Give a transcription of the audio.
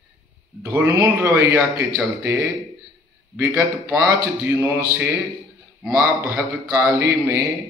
ढोलमुल रवैया के चलते विगत 5 दिनों से मां भद्रकाली में।